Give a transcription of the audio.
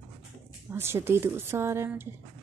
बहुत शदीद गुस्सा आ रहा है मुझे।